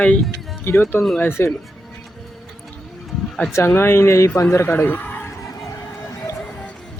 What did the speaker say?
21 വയസ്സേ ഉള്ളൂ. ആ ചങ്ങായിന്റെ ഈ പഞ്ചർ കടയും.